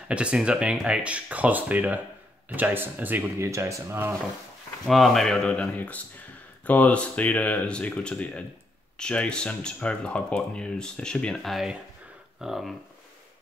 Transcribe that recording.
It just ends up being h cos theta adjacent is equal to the adjacent. I don't know if well, maybe I'll do it down here, because cos theta is equal to the adjacent over the hypotenuse. There should be an A.